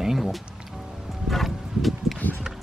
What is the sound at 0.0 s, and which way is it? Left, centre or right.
Music, centre.